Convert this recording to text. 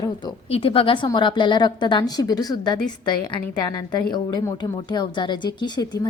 होतो. इथे बघा, समोर आपल्याला रक्तदान शिबिर सुद्धा दिसतंय आणि त्यानंतर हे एवढे मोठे मोठे अवजार जे की शेतीमध्ये.